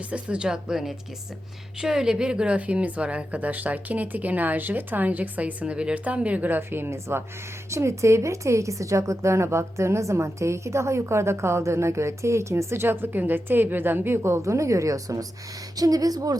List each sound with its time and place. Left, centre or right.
0.1 s a woman's voice: centre; by 16.4 s right